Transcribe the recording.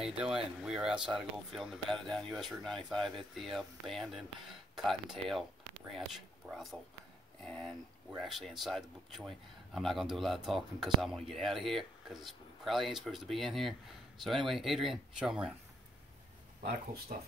How you doing? We are outside of Goldfield, Nevada, down US Route 95 at the abandoned Cottontail Ranch Brothel. And we're actually inside the joint. I'm not going to do a lot of talking because I want to get out of here because we probably ain't supposed to be in here. So anyway, Adrian, show them around. A lot of cool stuff.